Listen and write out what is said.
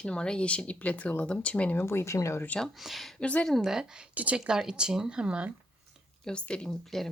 Numara yeşil iple tığladım. Çimenimi bu ipimle öreceğim. Üzerinde çiçekler için hemen göstereyim iplerimi.